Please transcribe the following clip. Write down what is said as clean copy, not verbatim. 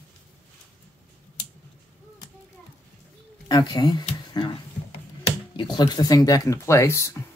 Okay, now you click the thing back into place.